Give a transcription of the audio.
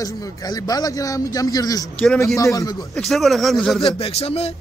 Παίζουμε καλή μπάλα και να μην κερδίζουμε. Και να μην κερδίζουμε. Δεν ξέρω εγώ να χάνουμε. Εδώ δεν παίξαμε.